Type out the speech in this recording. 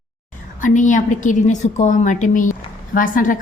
અને અહીંયા આપણે કેરીને સુકવવા માટે મેં વાસણ.